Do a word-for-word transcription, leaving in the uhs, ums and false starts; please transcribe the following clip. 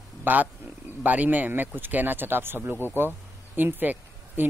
बात बारे में मैं कुछ कहना चाहता हूँ आप सब लोगों को। In fact.